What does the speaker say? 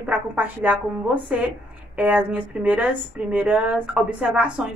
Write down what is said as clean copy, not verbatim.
Para compartilhar com você as minhas primeiras observações.